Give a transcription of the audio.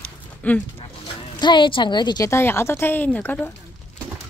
Ừ. Thay chẳng người thì chế ta giá tôi thay được có đó.